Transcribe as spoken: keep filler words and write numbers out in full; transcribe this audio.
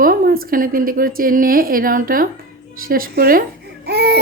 মাঝখানে তিনটি করে চেন নিয়ে এই রাউন্ডটা শেষ করে।